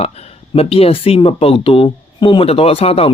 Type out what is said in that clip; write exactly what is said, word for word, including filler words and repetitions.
မပျက်စီးမပုပ်သိုးမှိုမတက်သောအစားအသောက်။